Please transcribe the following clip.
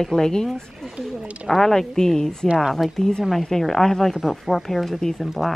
Like leggings. I like these. Yeah, like these are my favorite. I have like about 4 pairs of these in black.